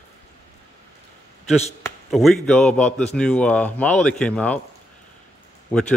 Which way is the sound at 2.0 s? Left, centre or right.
Centre.